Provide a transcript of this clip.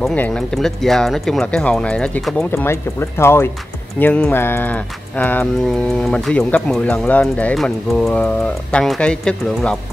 4.500 lít giờ. Nói chung là cái hồ này nó chỉ có 400 mấy chục lít thôi, nhưng mà mình sử dụng gấp 10 lần lên để mình vừa tăng cái chất lượng lọc.